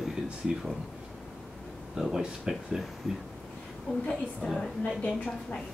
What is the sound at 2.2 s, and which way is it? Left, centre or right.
Speech, centre.